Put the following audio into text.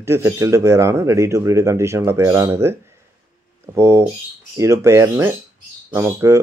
Settled പെയറാണ്, ready to breed കണ്ടീഷനുള്ള പെയറാണിത്. അപ്പോൾ ഈ ഒരു പെയറിന് നമുക്ക്